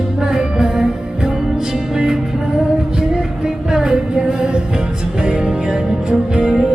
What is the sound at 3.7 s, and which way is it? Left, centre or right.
Music, centre.